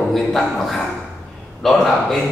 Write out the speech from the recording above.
Nguyên tắc nó khác, đó là bên.